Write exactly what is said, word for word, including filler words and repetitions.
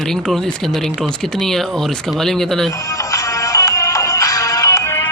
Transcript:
Ringtone, इसके अंदर ringtones कितनी है और इसका वॉल्यूम कितना है।